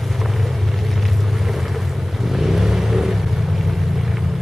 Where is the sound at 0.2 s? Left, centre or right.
Centre.